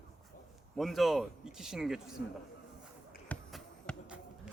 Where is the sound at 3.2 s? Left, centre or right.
Centre.